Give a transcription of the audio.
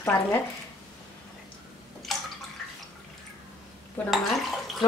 பாருங்கள், இப்போ நம்ம